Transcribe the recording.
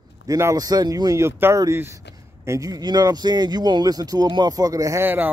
Then all of a sudden you in your 30s and you know what I'm saying? You won't listen to a motherfucker that had all.